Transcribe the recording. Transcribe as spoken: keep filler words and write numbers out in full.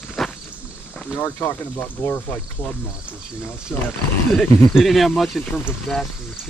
We are talking about glorified club mosses, you know, so they, they didn't have much in terms of vascular.